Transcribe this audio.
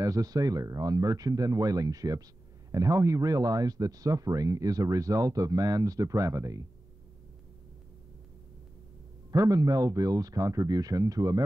As a sailor on merchant and whaling ships, and how he realized that suffering is a result of man's depravity. Herman Melville's contribution to American